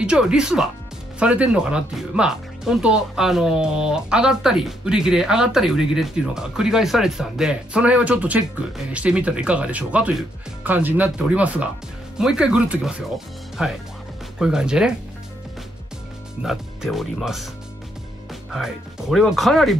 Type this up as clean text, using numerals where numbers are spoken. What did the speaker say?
一応リスはされてんのかなっていう。まあ、本当上がったり売り切れ、上がったり売り切れっていうのが繰り返されてたんで、その辺はちょっとチェックしてみたらいかがでしょうかという感じになっておりますが、もう一回ぐるっといきますよ。はい。こういう感じでね、なっております。はい。これはかなり